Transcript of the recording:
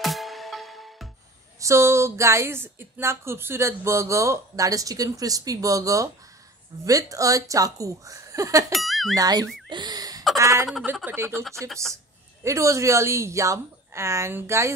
So guys, इतना खूबसूरत burger, that is chicken crispy burger with a chaku knife and with potato chips. It was really yum. And guys,